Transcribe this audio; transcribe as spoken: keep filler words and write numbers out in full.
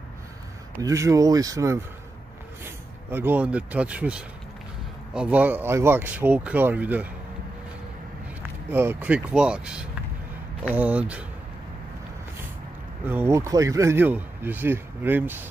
Usually always when I, I go on the touchless, I, I wax whole car with a uh, quick wax, and you know, look like brand new. You see rims.